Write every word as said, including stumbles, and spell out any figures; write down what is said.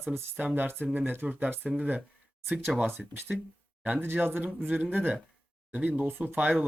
Sistem derslerinde, network derslerinde de sıkça bahsetmiştik. Kendi cihazlarım üzerinde de Windows'un firewall.